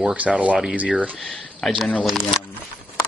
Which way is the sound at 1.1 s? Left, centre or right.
Left.